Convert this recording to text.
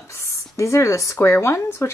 These are the square ones, which